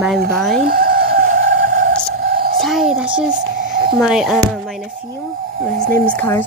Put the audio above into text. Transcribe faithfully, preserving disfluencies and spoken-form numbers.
My vine. Sorry, that's just my uh, my nephew. His name is Cars.